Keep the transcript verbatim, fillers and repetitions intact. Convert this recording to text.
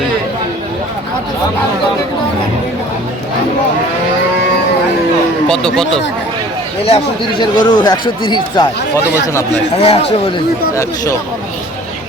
কত কত? এলে একশো তিরিশের গরু একশো তিরিশ চাই। কত বলছেন আপনি? আমি একশো বলেছি। একশো।